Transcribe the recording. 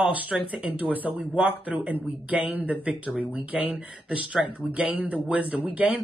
Strength to endure. So we walk through and we gain the victory. We gain the strength. We gain the wisdom. We gain